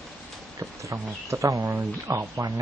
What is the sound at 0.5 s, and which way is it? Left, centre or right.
Speech, right.